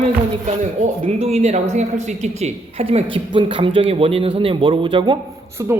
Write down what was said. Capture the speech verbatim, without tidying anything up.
하면서니까는 어, 능동이네라고 생각할 수 있겠지. 하지만 기쁜 감정의 원인은 선생님 뭐로 보자고? 수동.